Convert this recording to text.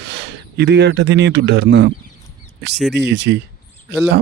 ഇത് കേട്ടതിനെ തുടർന്ന് ശരി ചേച്ചി, എല്ലാം.